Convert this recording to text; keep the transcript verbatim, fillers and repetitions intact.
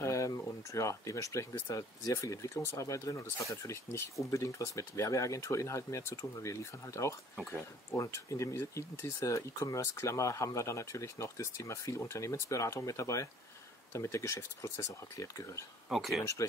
Ähm, und ja, dementsprechend ist da sehr viel Entwicklungsarbeit drin und das hat natürlich nicht unbedingt was mit Werbeagenturinhalten mehr zu tun, weil wir liefern halt auch. Okay. Und in, dem, in dieser E-Commerce-Klammer haben wir dann natürlich noch das Thema viel Unternehmensberatung mit dabei, damit der Geschäftsprozess auch erklärt gehört. Okay. Dementsprechend